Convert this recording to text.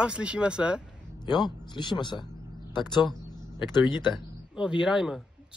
Slyšíme se? Jo, slyšíme se. Tak co? Jak to vidíte? No, vírajme.